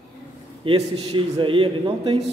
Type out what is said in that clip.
Esse X aí, ele não tem